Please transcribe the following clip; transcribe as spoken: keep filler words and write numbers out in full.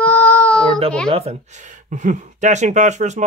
Or double nothing. Dashing Pouch for a small.